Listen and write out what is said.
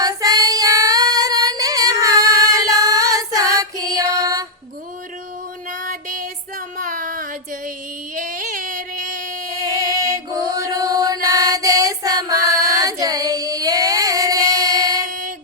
સૈયરને હાલો સખીઓ. ગુરુના દેશમાં જઈએ રે. ગુરુના દેશમાં જઈએ રે.